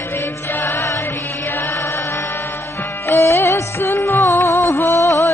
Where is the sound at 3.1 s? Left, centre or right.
Left.